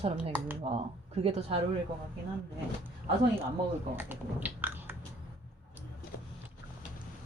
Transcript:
처럼 생긴 거. 그게 더 잘 어울릴 것 같긴 한데 아성이가 안 먹을 것 같아 그거.